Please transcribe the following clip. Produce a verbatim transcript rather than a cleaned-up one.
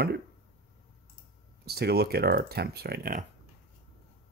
Let's take a look at our temps right now.